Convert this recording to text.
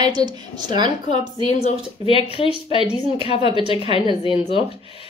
Strandkorb Sehnsucht. Wer kriegt bei diesem Cover bitte keine Sehnsucht?